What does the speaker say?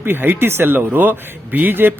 IT cell ಅವರು BJP.